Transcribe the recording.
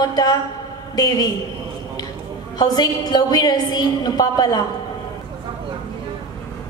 Devi. ꯍꯧꯖꯤꯛ ꯂꯧꯕꯤꯔꯁꯤ ꯅꯨꯄꯥ ꯄꯂꯥ.